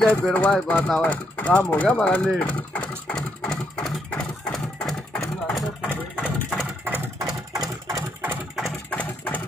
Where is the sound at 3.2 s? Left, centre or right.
Centre.